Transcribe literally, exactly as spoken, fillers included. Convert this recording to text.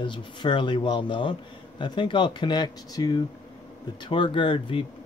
Is fairly well known. I think I'll connect to the TorGuard V.